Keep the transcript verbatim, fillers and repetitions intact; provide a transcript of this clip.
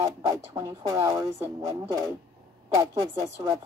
By twenty-four hours in one day. That gives us roughly